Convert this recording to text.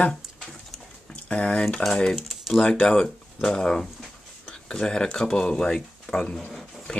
And I blacked out the, because I had a couple like on.